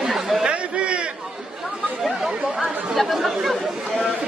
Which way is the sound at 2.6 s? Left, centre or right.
Centre.